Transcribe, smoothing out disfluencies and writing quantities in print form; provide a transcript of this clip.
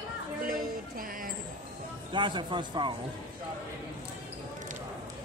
Blue 20. That's the first foul.